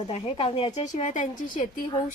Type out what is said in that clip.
आहे, कारण याच्याशिवाय त्यांची शेती होऊ.